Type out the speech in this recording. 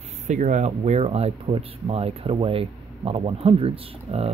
Figure out where I put my cutaway Model 100s.